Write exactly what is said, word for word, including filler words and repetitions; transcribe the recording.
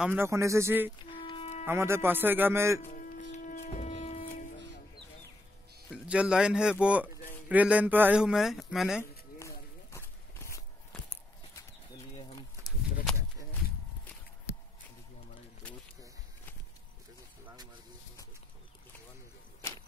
আমরা এখন এসেছি আমাদের পাশের গ্রামের जो लाइन है वो रेल लाइन पर आया हूँ मैं मैंने। चलिए हम इस तरफ जाते हैं। देखिए हमारा दोस्त है, छलांग मार दी, तो हुआ नहीं।